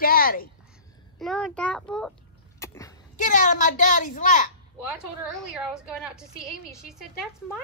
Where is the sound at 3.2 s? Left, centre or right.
Left.